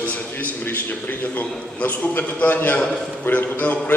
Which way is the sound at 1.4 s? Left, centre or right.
Left.